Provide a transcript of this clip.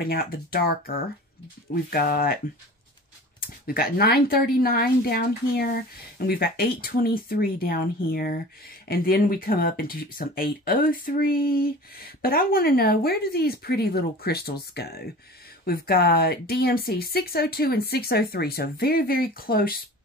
Out the darker. We've got 939 down here, and we've got 823 down here, and then we come up into some 803. But I want to know, where do these pretty little crystals go? We've got DMC 602 and 603, so very, very close.